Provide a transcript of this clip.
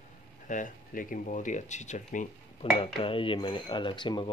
है, लेकिन बहुत ही अच्छी चटनी बनाता है। ये मैंने अलग से मंगवा।